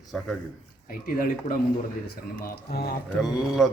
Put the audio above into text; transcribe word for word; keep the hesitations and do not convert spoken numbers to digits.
ಸಾಕಾಗಿದೆ. I T ದಾಳಿ ಕೂಡ ಮುಂದುವರೆದಿದೆ ಸರ್ ನಿಮ್ಮ. ಎಲ್ಲ.